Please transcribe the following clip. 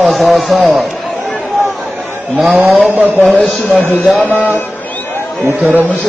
Sawa sawa. Nawaomba kwa heshima vijana mteremshe.